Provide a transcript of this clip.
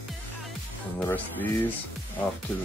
And the rest of these off to the